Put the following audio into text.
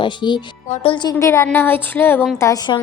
পাশাপাশি পটল চিংড়ি রান্না হয়েছিল এবং তার সঙ্গে।